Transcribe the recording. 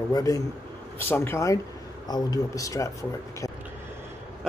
Webbing of some kind. I will do up a strap for it. Okay.